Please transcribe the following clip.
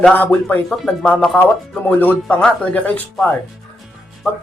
Naghahabol pa ito at nagmamakaawa at lumuluhod pa nga talaga kay Spar.